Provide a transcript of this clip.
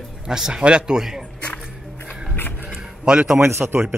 Nossa, olha a torre. Olha o tamanho dessa torre, pessoal.